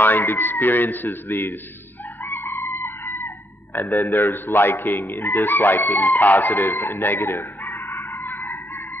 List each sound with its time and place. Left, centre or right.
0.0 s speech: left
2.2 s chicken: left
2.7 s a sound: left
3.7 s a man's voice: left
4.3 s speech: left